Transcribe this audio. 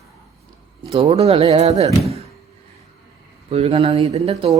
തോട് കളയാതെ പുഴുങ്ങണം. ഇതിന്റെ തോട്.